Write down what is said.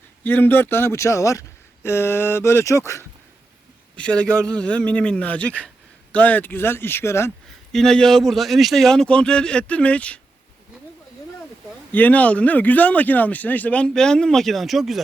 24 tane bıçağı var. Böyle çok şöyle gördüğünüz gibi mini minnacık. Gayet güzel iş gören. Yine yağı burada. Enişte yağını kontrol ettin mi hiç? Yeni aldık daha. Yeni aldın değil mi? Güzel makine almışsın işte. Ben beğendim makineni. Çok güzel.